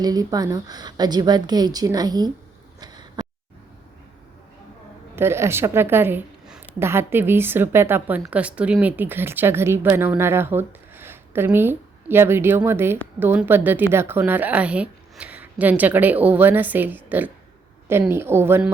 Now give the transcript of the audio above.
पानं अजिबात घ्यायची नाही. तर अशा प्रकारे 10 ते 20 रुपयात आपण कस्तुरी मेथी घरच्या घरी बनवणार आहोत. तर मी या व्हिडिओमध्ये दोन पद्धती दाखवणार आहे. ज्यांच्याकडे ओव्हन असेल तर त्यांनी ओव्हन.